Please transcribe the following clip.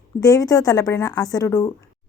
దేవితో తలపడిన అసురుడు.